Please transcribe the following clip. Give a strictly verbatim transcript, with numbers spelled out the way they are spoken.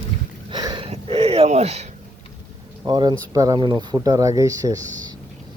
এই আমার অরেঞ্জ প্যারামিনো ফুটার আগেই শেষ।